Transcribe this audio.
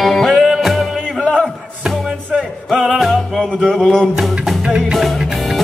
Well, I leave alone, some men say, but I out from the devil on Judgment Day.